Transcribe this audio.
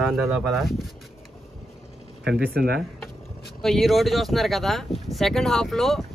ఉందో లోపల కనిపిస్తుందా? ఈ రోడ్డు చూస్తున్నారు కదా, సెకండ్ హాఫ్ లో.